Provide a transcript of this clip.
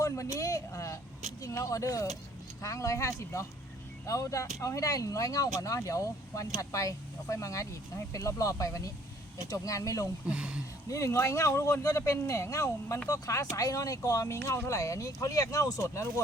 คนวันนี้ จริงๆแล้วออเดอร์ค้าง150เนาะ เราจะเอาให้ได้100เง่าก่อนเนาะเดี๋ยววันถัดไปเดี๋ยวค่อยมางัดอีกให้เป็นรอบๆไปวันนี้เดี๋ยวจบงานไม่ลง นี่100เง่าทุกคนก็จะเป็นเนี่ยเง่ามันก็ขาใสเนาะในกอมีเง่าเท่าไหร่อันนี้เขาเรียกเง่าสดนะทุกคน